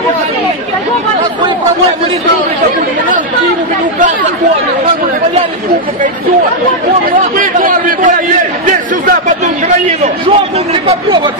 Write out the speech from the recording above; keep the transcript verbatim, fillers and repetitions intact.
У нас свои права, мы республика будем, у нас Киеву не указ законный, у нас своя республика, и все. Он нахуй, Вы, блядь, всю Западную Украину! Жопу не попробуй!